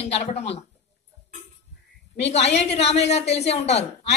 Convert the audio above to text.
గడపడం వల్ల. మీకు ఐఐటి రామయ్య గారు తెలిసే ఉంటారు.